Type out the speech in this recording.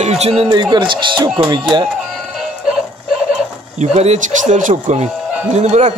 Üçünün de yukarı çıkışı çok komik ya. Yukarıya çıkışları çok komik. Birini bırak.